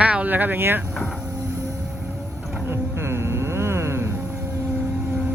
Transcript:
ข้าวเลยครับอย่างเงี้ย อื้อหือ